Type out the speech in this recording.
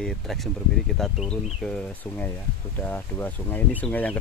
Trek Sumbermiri kita turun ke sungai ya. Sudah dua sungai, ini sungai yang